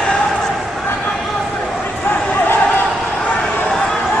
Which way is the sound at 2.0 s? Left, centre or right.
Left.